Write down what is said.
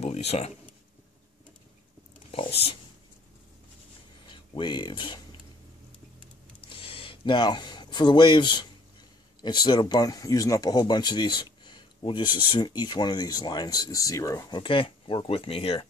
These, huh? Pulse. Waves. Now, for the waves, instead of using up a whole bunch of these, we'll just assume each one of these lines is 0, okay? Work with me here.